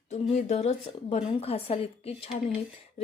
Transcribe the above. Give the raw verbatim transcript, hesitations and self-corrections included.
तुम्ही दररोज बनवून खासाल इतकी छान ही.